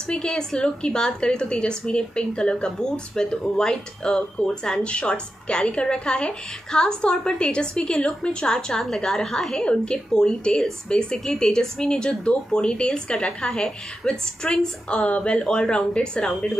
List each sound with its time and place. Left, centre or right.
0.0 s a woman's voice: centre